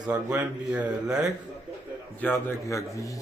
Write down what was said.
Zagłębie Lech. Dziadek, jak widzicie.